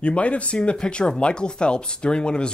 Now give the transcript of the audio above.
You might have seen the picture of Michael Phelps during one of his